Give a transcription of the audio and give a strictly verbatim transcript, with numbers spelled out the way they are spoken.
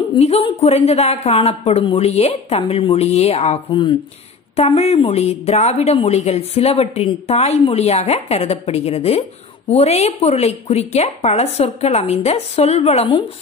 மிகவும் குறைந்ததாக காணப்படும் மொழியே தமிழ் மொழியே ஆகும். தமிழ் மொழி திராவிட மொழிகள் சிலவற்றின் தாய்மொழியாக கருதப்படுகிறது. ஒரே பொருளை குறிக்க பல சொற்கள் அமைந்த சொல்வளமும்.